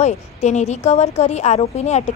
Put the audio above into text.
હોય તેને રિકવર કરી આરોપીને અટક.